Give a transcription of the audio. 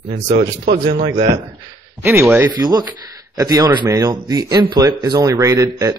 And so it just plugs in like that. Anyway, if you look at the owner's manual, the input is only rated at